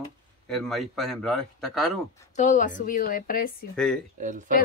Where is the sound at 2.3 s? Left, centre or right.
Left.